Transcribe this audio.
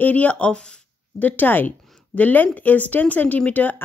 area of the tile. The length is 10 cm.